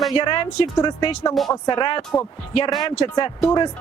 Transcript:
Ми в Яремчі, в туристичному осередку. Яремче – це туристичний.